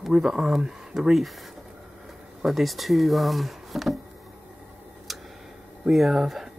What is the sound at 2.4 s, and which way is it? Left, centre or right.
Speech, centre.